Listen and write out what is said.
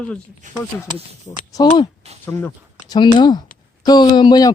서울서 지냈지. 서울? 정릉. 정릉. 그 뭐냐.